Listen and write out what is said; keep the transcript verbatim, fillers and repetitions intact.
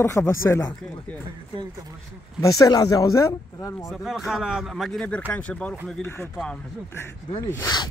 לך בסלע. בסלע זה עוזר? אספר לך על המגיני ברכיים שברוך מביא לי כל פעם. בני.